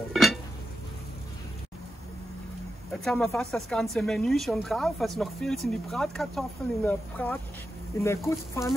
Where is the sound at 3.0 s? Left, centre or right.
Centre.